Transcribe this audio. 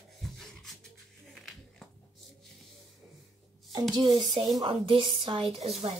And do the same on this side as well.